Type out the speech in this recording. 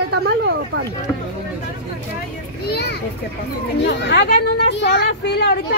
¿Tamal o pan? No, hagan una sola fila ahorita.